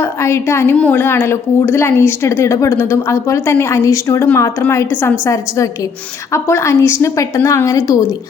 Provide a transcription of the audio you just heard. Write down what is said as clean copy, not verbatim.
ആയിട്ട് അനുമോള് ആണല്ലോ കൂടുതൽ അനീഷിന്റെ അടുത്ത് ഇടപെടുന്നതും അതുപോലെ തന്നെ അനീഷിനോട് മാത്രമായിട്ട് സംസാരിച്ചതൊക്കെ. അപ്പോൾ അനീഷിന് പെട്ടെന്ന് അങ്ങനെ തോന്നി.